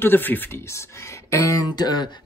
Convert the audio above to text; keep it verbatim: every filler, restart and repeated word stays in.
To the fifties. And uh,